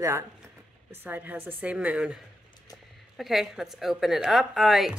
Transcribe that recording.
That. The side has the same moon. Okay, let's open it up. I